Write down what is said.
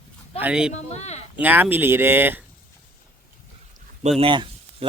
อันนี้ มาม่า งามอีหลีเด้ เบิ่งแน่